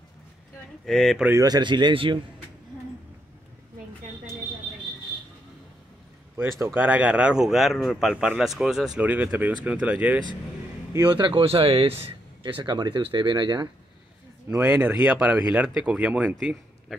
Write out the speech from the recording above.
Prohibido hacer silencio. Me encantan esas reglas. Puedes tocar, agarrar, jugar, palpar las cosas. Lo único que te pedimos es que no te las lleves. Y otra cosa es esa camarita que ustedes ven allá. No hay energía para vigilarte, confiamos en ti. La